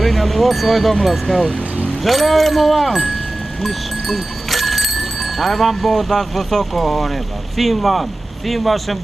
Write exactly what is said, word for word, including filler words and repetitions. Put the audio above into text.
Прийняли вас свій дом ласкаво. Желаємо вам. Хай вам Бог дасть високого неба. Всім вам, всім вашим.